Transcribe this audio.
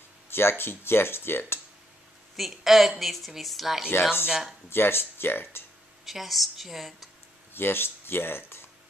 Jackie gestured. The needs to be slightly longer. Gestured. Gestured. Gestured.